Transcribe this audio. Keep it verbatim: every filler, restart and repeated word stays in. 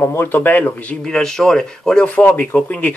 Molto bello, visibile al sole, oleofobico, quindi.